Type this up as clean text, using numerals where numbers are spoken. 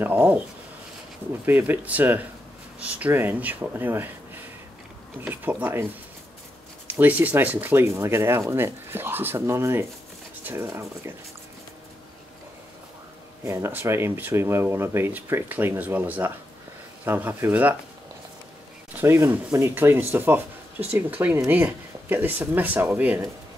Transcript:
At all. It would be a bit strange, but anyway, I'll just put that in. At least it's nice and clean when I get it out, isn't it? It's had none in it. Let's take that out again. Yeah, and that's right in between where we want to be. It's pretty clean as well as that. So I'm happy with that. So even when you're cleaning stuff off, just even cleaning here, get this mess out of here.